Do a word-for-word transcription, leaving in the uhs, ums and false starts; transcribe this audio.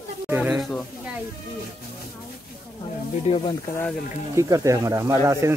Video बंद करा गेलखिन। की करते हमारा हमारा लाइसेंस।